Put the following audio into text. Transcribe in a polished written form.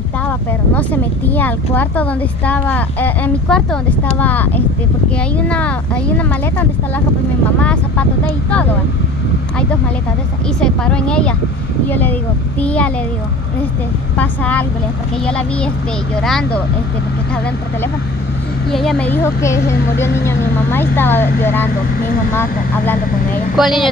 Estaba, pero no se metía al cuarto donde estaba, en mi cuarto donde estaba, porque hay una maleta donde está la ropa de mi mamá, zapatos de ella y todo. Hay dos maletas de esas, y se paró en ella. Y yo le digo, tía, le digo, pasa algo, le digo, porque yo la vi, llorando, porque estaba hablando por teléfono. Y ella me dijo que se murió el niño de mi mamá y estaba llorando, mi mamá hablando con ella. ¿Cuál niño?